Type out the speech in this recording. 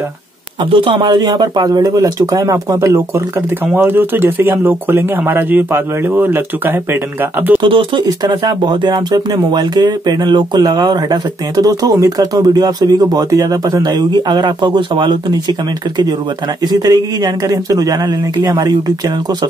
अब दोस्तों हमारा जो यहाँ पर पासवर्ड है वो लग चुका है। मैं आपको यहाँ पर लॉक खोल कर दिखाऊंगा। और दोस्तों जैसे कि हम लॉक खोलेंगे हमारा जो ये पासवर्ड है वो लग चुका है पैटर्न का। अब दोस्तों इस तरह से आप बहुत ही आराम से अपने मोबाइल के पैटर्न लॉक को लगा और हटा सकते हैं। तो दोस्तों उम्मीद करता हूँ वीडियो आप सभी को बहुत ही ज्यादा पसंद आई होगी। अगर आपका कोई सवाल हो तो नीचे कमेंट करके जरूर बताना। इसी तरीके की जानकारी हमसे रोजाना लेने के लिए हमारे यूट्यूब चैनल को।